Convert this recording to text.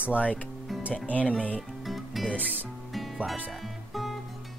Like to animate this flour sack.